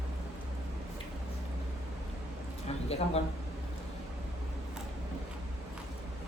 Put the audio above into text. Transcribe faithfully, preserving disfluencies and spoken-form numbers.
อ่ะอีกจะคำก่อน